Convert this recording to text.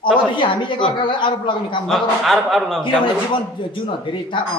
अबदेखि हामी एकअर्कालाई आरोप लगाउने काम नगरौँ, आरोप लगाउने किनभने जीवन जिउन धेरै।